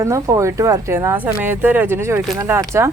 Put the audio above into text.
ഒന്ന് പോയിട്ട് വരട്ടെ. ആ സമയത്ത് രജനി ചോദിക്കുന്നുണ്ട്, അച്ഛാ.